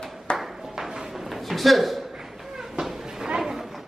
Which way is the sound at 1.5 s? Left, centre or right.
Centre.